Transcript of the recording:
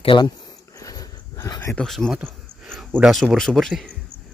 Kelan. Nah, itu semua tuh udah subur-subur sih.